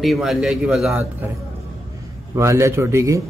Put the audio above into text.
हिमालय की वजाहत करें, हिमालय चोटी की।